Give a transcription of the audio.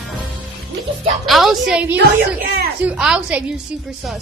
We can stop I'll save you. No, you can't. I'll save you, super sus.